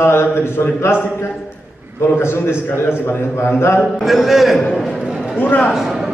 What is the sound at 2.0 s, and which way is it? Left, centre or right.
Speech, left.